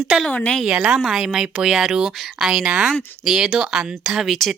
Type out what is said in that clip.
ఇంతలోనే ఎలా మాయమైపోయారు? అయినా ఏదో అంతా విచిత్రం.